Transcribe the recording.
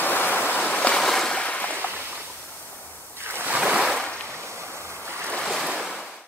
(no speech)